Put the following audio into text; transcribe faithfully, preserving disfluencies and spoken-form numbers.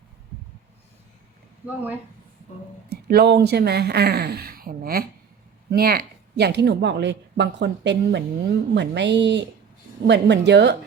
โล่งไหม โล่งใช่ไหมอ่า เห็นไหม เนี่ย อย่างที่หนูบอกเลย บางคนเป็นเหมือนเหมือนไม่ เหมือนเหมือนเยอะ